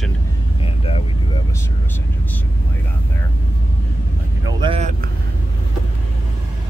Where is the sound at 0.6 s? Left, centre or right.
Centre.